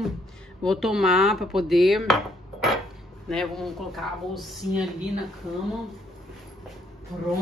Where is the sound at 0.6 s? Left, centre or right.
Centre.